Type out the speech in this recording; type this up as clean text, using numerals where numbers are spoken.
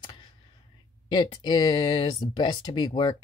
It is best to be worked